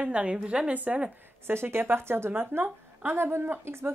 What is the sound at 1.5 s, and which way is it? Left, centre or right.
Speech, right.